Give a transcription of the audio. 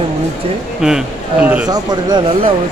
முடிஞ்சு. சாப்பாடுலாம் நல்லா.